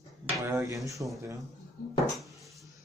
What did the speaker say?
Bayağı geniş oldu ya.